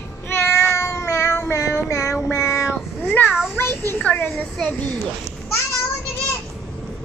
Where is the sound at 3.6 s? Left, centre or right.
Left.